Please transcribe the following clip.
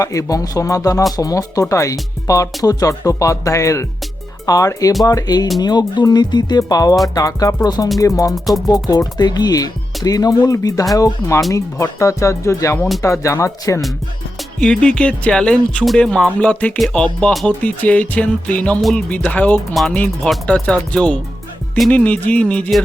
এবং সোনাদানা সমস্তটাই পার্থ চট্টোপাধ্যায়ের। আর এবার এই নিয়োগ দুর্নীতিতে পাওয়া টাকা প্রসঙ্গে মন্তব্য করতে গিয়ে তৃণমূল বিধায়ক মানিক ভট্টাচার্য যেমনটা জানাচ্ছেন, ইডিকে চ্যালেঞ্জ ছুড়ে মামলা থেকে অব্যাহতি চেয়েছেন তৃণমূল বিধায়ক মানিক ভট্টাচার্যও। তিনি নিজেই নিজের